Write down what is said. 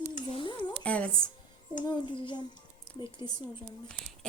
Zombi mi var? Evet. Onu öldüreceğim. Beklesin o zombi.